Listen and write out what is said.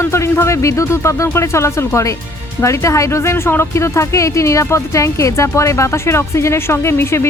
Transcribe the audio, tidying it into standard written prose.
অভ্যন্তরীণভাবে বিদ্যুৎ উৎপাদন করে চলাচল করে। গাড়িতে হাইড্রোজেন সংরক্ষিত থাকে একটি নিরাপদ ট্যাঙ্কে, যা পরে বাতাসের অক্সিজেনের সঙ্গে মিশে।